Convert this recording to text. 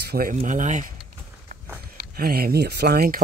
Point in my life, I'd have me a flying car.